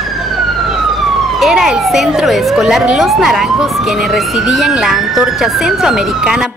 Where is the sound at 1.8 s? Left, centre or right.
Centre.